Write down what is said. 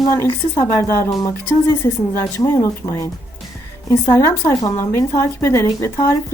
İlk siz haberdar olmak için zil sesinizi açmayı unutmayın. Instagram sayfamdan beni takip ederek ve tarif